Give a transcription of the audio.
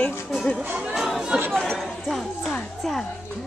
Down, down, down.